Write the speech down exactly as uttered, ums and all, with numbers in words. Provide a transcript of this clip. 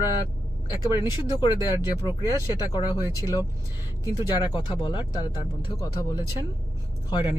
একেবারে নিষিদ্ধ করে দেওয়ার যে প্রক্রিয়া সেটা করা হয়েছিল। কিন্তু যারা কথা বলার তারা তার মধ্যেও কথা বলেছেন, হয়রানি।